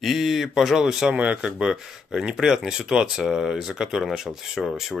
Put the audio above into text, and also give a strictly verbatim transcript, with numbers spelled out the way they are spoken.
И, пожалуй, самая как бы неприятная ситуация, из-за которой начал это все сегодня.